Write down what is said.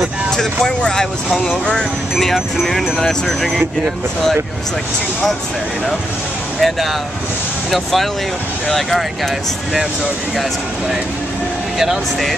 To the point where I was hungover in the afternoon, and then I started drinking again. So like it was like two humps there, you know. And you know, finally they're like, "All right, guys, the band's over. You guys can play." We get on stage.